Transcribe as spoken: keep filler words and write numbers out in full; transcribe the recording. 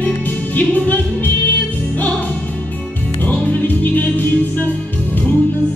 Ему томиться, тоже ведь не годится, трудно.